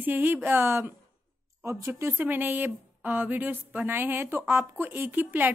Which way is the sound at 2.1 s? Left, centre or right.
Right.